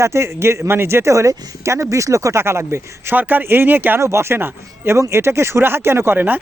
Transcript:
যেতে হলে কেন 20 লক্ষ টাকা লাগবে? সরকার এই নিয়ে কেন বসে না এবং এটাকে সুরাহা কেন করে না?